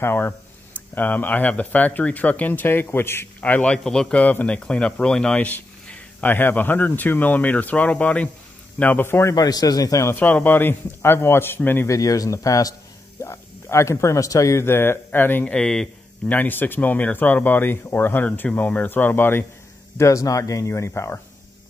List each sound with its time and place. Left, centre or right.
0.0 s speech: left
3.3 s speech: centre
4.2 s speech: centre
9.3 s speech: left
9.9 s speech: left
10.2 s speech: left
11.9 s speech: left
15.5 s speech: centre
16.3 s speech: left
20.0 s speech: left